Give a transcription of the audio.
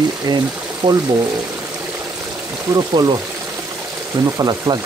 En polvo, puro polvo, bueno para las plantas.